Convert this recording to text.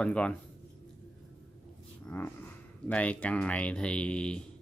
Con. Đây căn này thì.